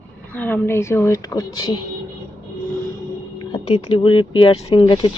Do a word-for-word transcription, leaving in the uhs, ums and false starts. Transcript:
আর আমরা এই যে ওয়েট করছি। আর তিতলিপুরের পিয়ার্সিং গেছে।